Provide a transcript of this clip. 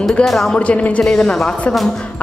ముందుగా రాముడు జన్మించలేదన్న వాస్తవం.